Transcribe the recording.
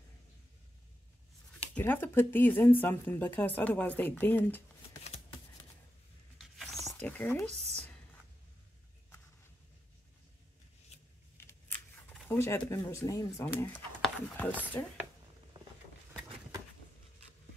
You'd have to put these in something because otherwise they bend. Stickers. I wish I had the members' names on there. And poster.